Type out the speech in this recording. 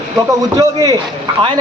ఒక ఉద్యోగి ఆయన.